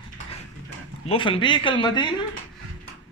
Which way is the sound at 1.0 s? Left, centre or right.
Centre.